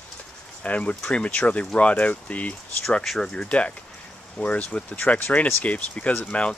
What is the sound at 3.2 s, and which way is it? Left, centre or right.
Speech, centre.